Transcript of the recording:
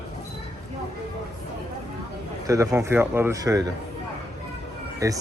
Telefon fiyatları şöyle.